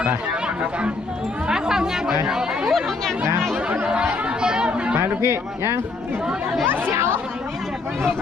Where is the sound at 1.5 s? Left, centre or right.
Centre.